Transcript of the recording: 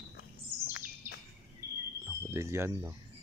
Des lianes.